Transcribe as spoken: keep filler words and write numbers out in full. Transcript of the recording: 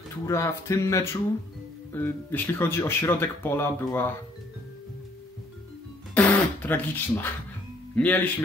Która w tym meczu, jeśli chodzi o środek pola, była tragiczna. Mieliśmy